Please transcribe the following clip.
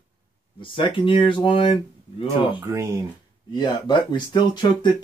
The second year's wine, too green. Yeah, but we still choked it.